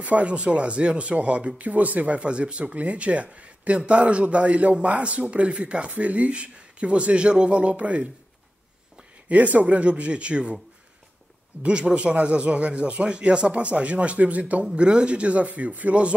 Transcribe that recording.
Faz no seu lazer, no seu hobby. O que você vai fazer para o seu cliente é tentar ajudar ele ao máximo para ele ficar feliz que você gerou valor para ele. Esse é o grande objetivo dos profissionais das organizações e essa passagem. Nós temos, então, um grande desafio filosófico.